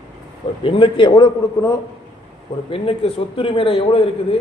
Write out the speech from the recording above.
ஒரு பெண்ணுக்கு எவ்வளோ கொடுக்கணும், ஒரு பெண்ணுக்கு சொத்துரிமையில் எவ்வளோ இருக்குது.